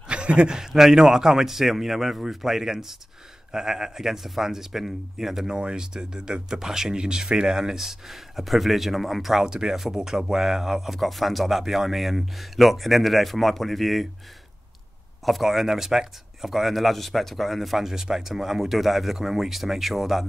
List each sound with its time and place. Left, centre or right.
0.1 s a sound: right
0.6 s speech: centre
5.5 s a man's voice: right; by 14.0 s centre
15.2 s a man's voice: centre